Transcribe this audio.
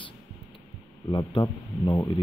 Laptop. Now it